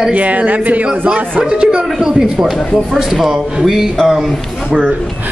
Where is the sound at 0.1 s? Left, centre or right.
Right.